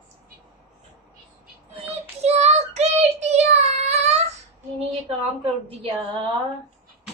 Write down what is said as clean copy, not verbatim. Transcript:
ये क्या कर दिया? मैंने ये काम कर दिया।